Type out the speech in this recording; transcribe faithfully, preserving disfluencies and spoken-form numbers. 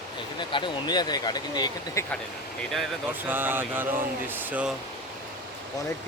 এখানে কাটে, অন্য জায়গায় কাটে, কিন্তু এখান থেকে কাটে না। এটা একটা দর্শনীয় স্থান হয়ে গেছে। অসাধারণ দৃশ্য। অনেক।